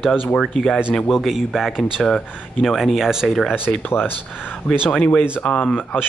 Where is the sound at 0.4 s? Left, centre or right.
Centre.